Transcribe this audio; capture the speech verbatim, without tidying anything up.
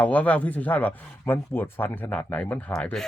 ว่าแววพี่สุชาติว่ามันปวดฟันขนาดไหนมันหายไป